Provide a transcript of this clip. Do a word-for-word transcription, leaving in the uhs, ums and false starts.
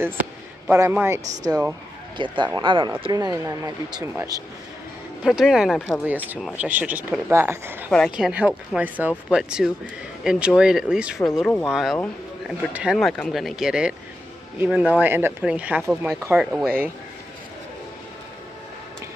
But I might still get that one. I don't know. three ninety-nine might be too much. But three ninety-nine probably is too much. I should just put it back. But I can't help myself but to enjoy it at least for a little while and pretend like I'm gonna get it, even though I end up putting half of my cart away.